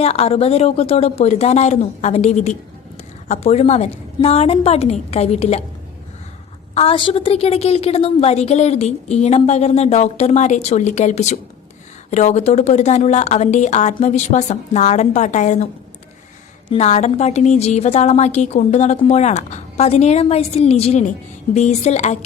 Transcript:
അർബുദ രോഗത്തോട് പൊരുതാനായിരുന്നു അവന്റെ വിധി. അപ്പോഴും അവൻ നാടൻ പാട്ടിനെ കൈവിട്ടില്ല. ആശുപത്രി കിടക്കയിൽ കിടന്നും വരികളെഴുതി ഈണം പകർന്ന് ഡോക്ടർമാരെ ചൊല്ലിക്കേൽപ്പിച്ചു. രോഗത്തോട് പൊരുതാനുള്ള അവന്റെ ആത്മവിശ്വാസം നാടൻ പാട്ടായിരുന്നു. നാടൻ പാട്ടിനെ ജീവതാളമാക്കി കൊണ്ടു നടക്കുമ്പോഴാണ് 17-ാം വയസ്സിൽ നിജിലിനെ ബേസൽ.